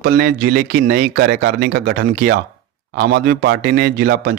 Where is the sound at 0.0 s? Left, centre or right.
Right.